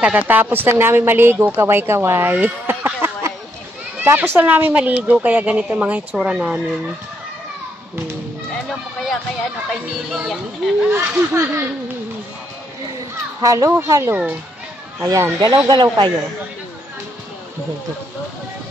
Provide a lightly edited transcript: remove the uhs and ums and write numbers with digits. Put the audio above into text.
Katatapos lang namin maligo, kaway-kaway. Tapos lang namin maligo, kaya ganito mga itsura namin. Ano mo kaya kay ano, kay Lily yan? Hello, hello. Ayan, galaw-galaw kayo.